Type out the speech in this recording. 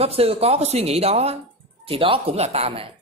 Pháp Sư có cái suy nghĩ đó thì đó cũng là tà mạng.